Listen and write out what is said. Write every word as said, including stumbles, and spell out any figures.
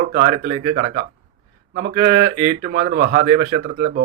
കാര്യത്തിലേക്ക് കടക്കാം. നമുക്ക് ഏറ്റുമാനൂർ മഹാദേവ ക്ഷേത്രത്തിലെ.